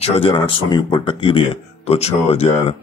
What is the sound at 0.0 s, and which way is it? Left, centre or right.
Speech, centre.